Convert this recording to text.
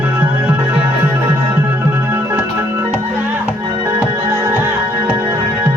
வாடா.